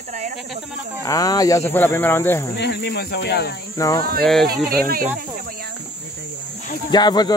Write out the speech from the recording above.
Ah, ya se fue la primera bandeja. No es el mismo encebollado. No, es diferente. Ya fue.